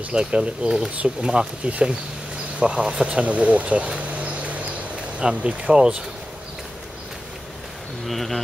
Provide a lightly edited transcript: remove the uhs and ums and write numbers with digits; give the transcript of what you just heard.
It's like a little supermarkety thing for half a ton of water. And because